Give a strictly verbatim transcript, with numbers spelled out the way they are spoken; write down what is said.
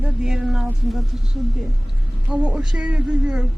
Diğerinin altında tutsun diye. Ama o şeyi bilmiyorum.